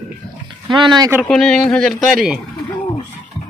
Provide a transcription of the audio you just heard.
Mana ekor kuning yang hajar tadi?